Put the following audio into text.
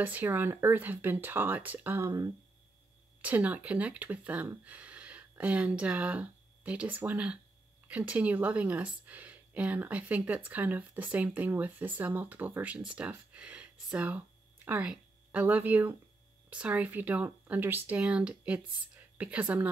Us here on earth have been taught to not connect with them. And they just want to continue loving us. And I think that's kind of the same thing with this multiple version stuff. So, all right. I love you. Sorry if you don't understand. It's because I'm not.